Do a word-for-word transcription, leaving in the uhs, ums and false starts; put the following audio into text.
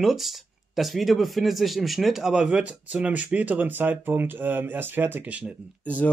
Benutzt. Das Video befindet sich im Schnitt, aber wird zu einem späteren Zeitpunkt ähm, erst fertig geschnitten. So.